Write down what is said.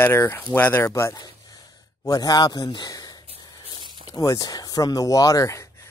Better weather, but what happened was from the water.